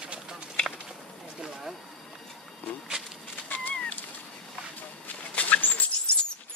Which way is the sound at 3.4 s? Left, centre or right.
Left.